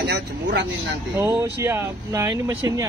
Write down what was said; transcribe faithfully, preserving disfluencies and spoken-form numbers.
Hanya jemuran ini nanti. Oh siap. Nah ini mesinnya.